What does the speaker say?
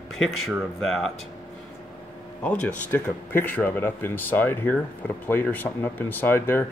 Picture of that. I'll just stick a picture of it up inside here, put a plate or something up inside there.